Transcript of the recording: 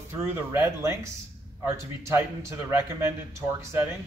Through the red links are to be tightened to the recommended torque setting.